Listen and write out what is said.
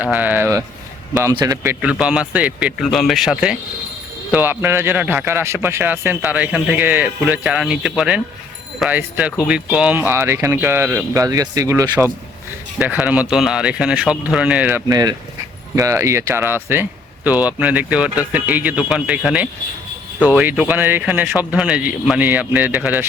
বাম সাইডে petrol pump আছে, এই পেট্রোল পাম্পের সাথে। তো আপনারা যারা ঢাকার আশেপাশে আছেন তারা এখান থেকে ফুলের চারা নিতে পারেন। প্রাইসটা খুবই কম, আর এখানকার গাছগাছালিগুলো সব দেখার মতন। আর এখানে সব ধরনের আপনার চারা আছে। তো আপনারা দেখতে পারতেছেন এই যে দোকানটা এখানে, তো এই দোকানের এখানে সব ধরনের মানে আপনি দেখা যায়।